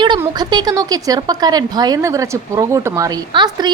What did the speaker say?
മുഖത്തേക്ക് നോക്കിയ ചെറുപ്പക്കാരൻ ഭയന്ന് വിറച്ച് പുറകോട്ട് മാറി. ആ സ്ത്രീ.